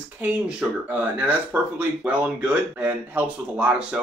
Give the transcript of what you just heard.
Cane sugar. Now that's perfectly well and good and helps with a lot of sodas.